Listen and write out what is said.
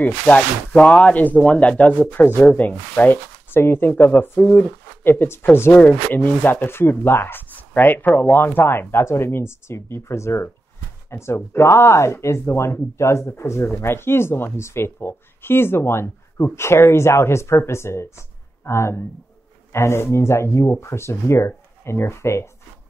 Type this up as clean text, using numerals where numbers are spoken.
That God is the one that does the preserving, right? So you think of a food, if it's preserved, it means that the food lasts, right? For a long time. That's what it means to be preserved. And so God is the one who does the preserving, right? He's the one who's faithful. He's the one who carries out his purposes. And it means that you will persevere in your faith.